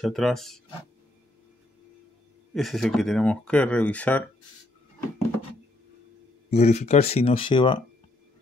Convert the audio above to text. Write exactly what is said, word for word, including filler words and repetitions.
Atrás. Ese es el que tenemos que revisar y verificar si no lleva.